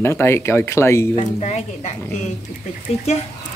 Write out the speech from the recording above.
ហ្នឹងតែគេឲ្យខ្លីវិញ តែគេដាក់ចេកតិចតិចណា។